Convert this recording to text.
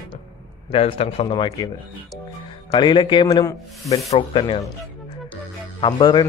രാജസ്ഥാൻ സ്വന്തമാക്കിയത്. കളിയിലെ കേമനും Ben Stokes തന്നെയാണ്. 50 റൺസ്.